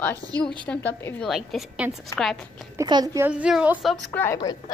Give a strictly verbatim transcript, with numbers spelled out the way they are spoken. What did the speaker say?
A huge thumbs up if you like this and subscribe because we have zero subscribers.